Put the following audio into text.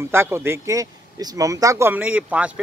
ममता को देख के, इस ममता को हमने ये 5 पेड़।